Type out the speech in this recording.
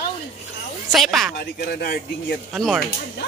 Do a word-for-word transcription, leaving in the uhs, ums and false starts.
Saya pa. Padi ka na narding yan. One more.